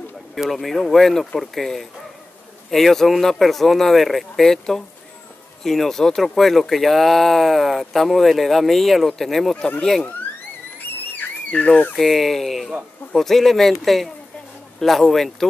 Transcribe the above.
Yo lo miro bueno porque ellos son una persona de respeto y nosotros pues los que ya estamos de la edad mía lo tenemos también. Lo que posiblemente la juventud.